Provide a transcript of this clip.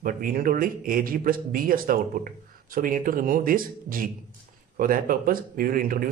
But we need only AG plus B as the output. So we need to remove this G. For that purpose, we will introduce